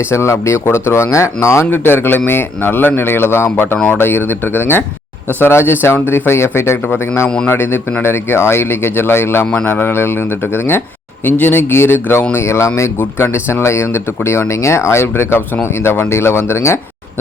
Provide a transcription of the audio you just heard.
அப்படியே கொடுத்துருவாங்க. நான்கு டயர்களுமே நல்ல நிலையில தான் பட்டனோட இருந்துட்டு இருக்குதுங்க. இந்த ஸ்வராஜ் 735 FI tractor பார்த்தீங்கன்னா முன்னாடி இருந்து பின்னாடி வரைக்கும் ஆயில் லீக்கேஜ் எல்லாம் இல்லாமல் நல்ல நிலையில் இருந்துட்டு இருக்குதுங்க. இன்ஜினு, கீரு, கிரவுண்டு எல்லாமே குட் கண்டிஷனில் இருந்துட்டு கூடிய வண்டிங்க. ஆயில் பிரேக் ஆப்ஷனும் இந்த வண்டியில் வந்துருங்க.